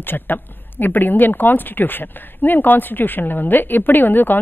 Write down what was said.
சட்டம் எப்படி இந்தியன் கான்ஸ்டிடியூஷனில் வந்து எப்படி வந்து.